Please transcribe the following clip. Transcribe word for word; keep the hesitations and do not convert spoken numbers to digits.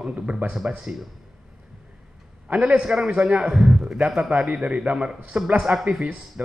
Untuk berbasa-basi. Anda lihat sekarang misalnya data tadi dari Damar, sebelas aktivis.